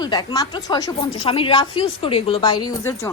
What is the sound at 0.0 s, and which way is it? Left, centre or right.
A woman's voice, centre.